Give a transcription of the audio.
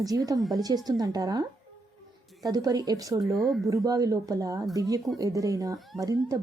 జీవితం బలి చేస్తుందంటారా? తదుపరి ఎపిసోడ్లో బురుబావి లోపల దివ్యకు ఎదురైన మరింత.